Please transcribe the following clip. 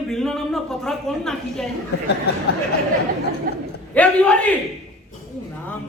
ભીલના નામના પથરા કોણ નાખી જાય? એ દિવાળી, શું નામ?